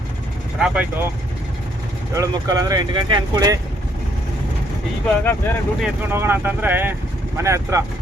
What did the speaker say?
Drop ಆಯಿತು. 7:45 ಅಂದರೆ 8 ಗಂಟೆ ಅಂದ್ಕೊಳ್ಳಿ. ಇವಾಗ ಬೇರೆ ಡ್ಯೂಟಿ ಎತ್ಕೊಂಡು ಹೋಗೋಣ ಅಂತಂದರೆ ಮನೆ ಹತ್ರ.